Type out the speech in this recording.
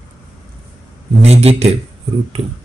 Negative root 2.